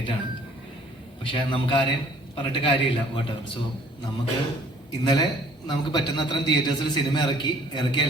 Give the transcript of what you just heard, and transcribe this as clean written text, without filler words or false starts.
ആണ്. പക്ഷെ നമുക്കാരെയും പറഞ്ഞിട്ട് കാര്യമില്ല, വാട്ടെവർ. സോ നമുക്ക് ഇന്നലെ നമുക്ക് പറ്റുന്ന അത്രയും തിയേറ്റേഴ്സിൽ സിനിമ ഇറക്കി ഇറക്കിയ.